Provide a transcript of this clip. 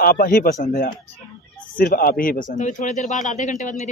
आप ही पसंद है, सिर्फ आप ही पसंद है। तो थोड़ी देर बाद, आधे घंटे बाद मेरी।